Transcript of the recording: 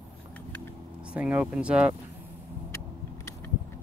This thing opens up.